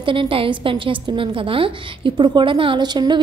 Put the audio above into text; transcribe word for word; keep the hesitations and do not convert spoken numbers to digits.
నేను time spend చేస్తున్నాను కదా, ఇప్పుడు కూడా నా ఆలోచనలు.